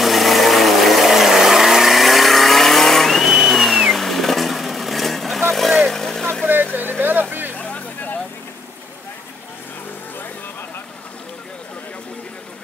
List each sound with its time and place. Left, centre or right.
0.0 s vehicle: centre
3.3 s vehicle: centre
6.4 s vehicle: right
7.5 s vehicle: left